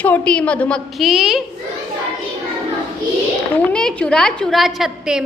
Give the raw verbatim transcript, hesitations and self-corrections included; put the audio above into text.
छोटी मधुमक्खी, तूने चुरा चुरा छत्ते।